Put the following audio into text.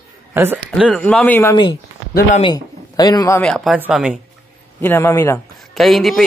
Ano, mami, mami. Doon, mami. Sabi ng mami, pants, mami. Hindi na, mami lang. Kaya hindi pa.